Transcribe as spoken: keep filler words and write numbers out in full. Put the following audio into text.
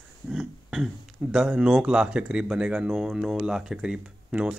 The नौ लाख के करीब बनेगा, नौ नौ लाख के करीब, नौ।